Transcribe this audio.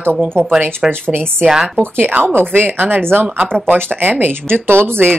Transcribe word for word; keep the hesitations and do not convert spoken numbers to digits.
Algum componente para diferenciar, porque, ao meu ver, analisando, a proposta é a mesma de todos eles.